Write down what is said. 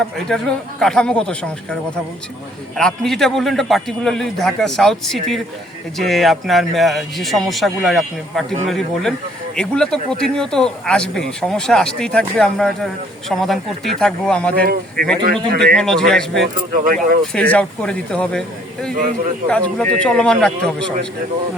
এটা হলো কাঠামোগত সংস্কারের কথা বলছি। আর আপনি যেটা বললেন, এটা পার্টিকুলারলি ঢাকা সাউথ সিটির যে আপনার যে সমস্যাগুলো আপনি পার্টিকুলারলি বললেন, এগুলো তো প্রতিনিয়ত আসবেই, সমস্যা আসতেই থাকবে, আমরা এটা সমাধান করতেই থাকবো। আমাদের নতুন নতুন টেকনোলজি আসবে, ফেজ আউট করে দিতে হবে, এই কাজগুলো তো চলমান রাখতে হবে সংস্কার।